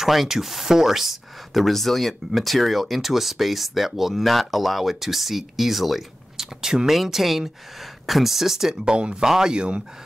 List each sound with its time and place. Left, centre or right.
0.0 s speech: centre
8.8 s speech: right